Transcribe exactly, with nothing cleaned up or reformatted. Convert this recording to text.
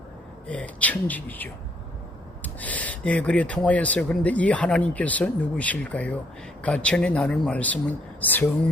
예, 천직이죠. 예, 그래 통하여서. 그런데 이 하나님께서 누구실까요? 가천에 나눌 말씀은 성.